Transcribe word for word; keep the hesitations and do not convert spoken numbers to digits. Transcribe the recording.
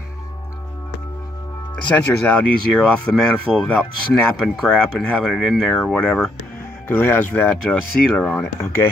Sensors out easier off the manifold without snapping crap and having it in there or whatever, because it has that uh, sealer on it, okay?